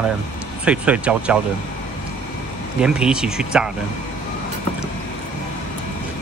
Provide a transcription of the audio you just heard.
的，脆脆焦焦的，连皮一起去炸的。